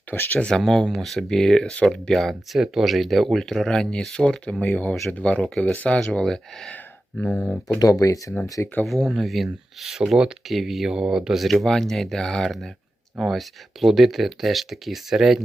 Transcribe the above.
То ще замовимо собі сорт Біан. Це теж йде ультраранній сорт, ми його вже 2 роки висаджували. Ну, подобається нам цей кавун, він солодкий, його дозрівання йде гарне. Ось, плоди теж такі середні.